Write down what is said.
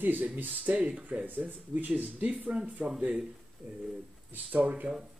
It is a mysteric presence which is different from the historical